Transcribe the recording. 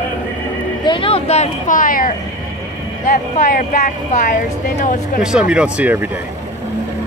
They know that fire backfires. They know it's gonna Here's something you don't see every day.